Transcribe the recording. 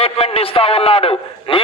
Statement ఇస్తా ఉన్నాడు.